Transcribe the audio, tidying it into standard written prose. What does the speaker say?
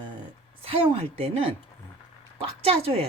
사용할 때는 꽉 짜줘야.